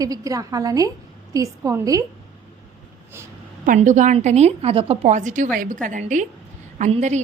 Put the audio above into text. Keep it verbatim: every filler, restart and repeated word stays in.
విగ్రహాలని తీసుకోండి. పండుగ అంటేనే అదొక పాజిటివ్ వైబ్ కదండి. అందరి.